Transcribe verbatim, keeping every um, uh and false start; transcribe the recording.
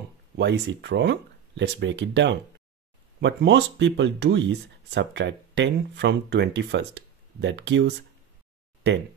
Why is it wrong? Let's break it down. What most people do is subtract ten from twenty first. That gives ten.